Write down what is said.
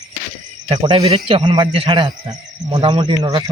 তা কোটায় বেরোচ্ছি? এখন বাজছে 8:30, মোটামুটি 9টার।